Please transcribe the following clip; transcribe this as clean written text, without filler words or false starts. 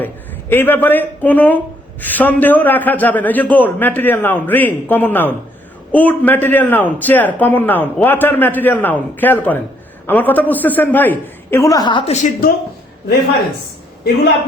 এই ব্যাপারে কোনো সন্দেহ রাখা যাবে না। এই যে gold material noun, ring common noun, wood material noun, chair common noun, water material noun. খেয়াল করেন, আমার কথা বুঝতেছেন ভাই? এগুলো হাতে সিদ্ধ রেফারেন্স, এগুলো।